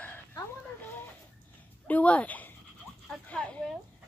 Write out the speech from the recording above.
I want to do it. Do what? A cartwheel.